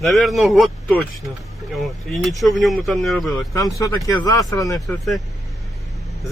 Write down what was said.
Наверно, год точно. От. І нічого в ньому там не робилось. Там все таке засране, все це.